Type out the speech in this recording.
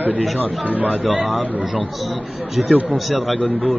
Que des gens absolument adorables, gentils. J'étais au concert Dragon Ball.